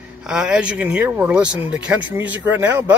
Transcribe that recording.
As you can hear, we're listening to country music right now, but